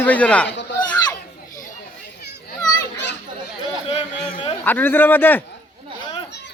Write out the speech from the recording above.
জোড়া। আটু নিচের মধ্যে।